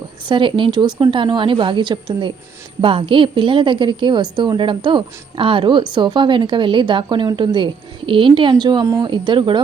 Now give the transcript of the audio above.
సరే నేను చూసుకుంటాను అని బాగీ చెప్తుంది. బాగీ పిల్లల దగ్గరికి వస్తూ ఉండడంతో ఆరు సోఫా వెనుక వెళ్ళి దాక్కొని ఉంటుంది. ఏంటి అంజు అమ్ము ఇద్దరు గొడవ